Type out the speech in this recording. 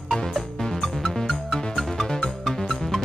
(no speech)